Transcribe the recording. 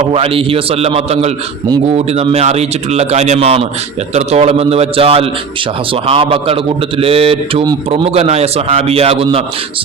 അലൈഹി വസല്ലമ തങ്ങൾ മുൻകൂട്ടി നമ്മെ അറിയിച്ചിട്ടുള്ള കാര്യമാണ്. എത്രത്തോളം എന്ന് വെച്ചാൽ സ്വഹാബക്കളുടെ കൂട്ടത്തിൽ ഏറ്റവും പ്രമുഖനായ സ്വഹാബിയാകുന്ന